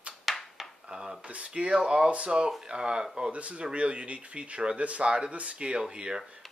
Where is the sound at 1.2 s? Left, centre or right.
Right.